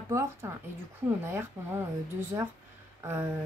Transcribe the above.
Porte et du coup on aère pendant 2 heures.